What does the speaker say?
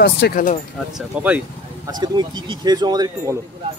আসছে খেলা। আচ্ছা পাপাই, আজকে তুমি কি কি খেয়েছো আমাদের একটু বলো।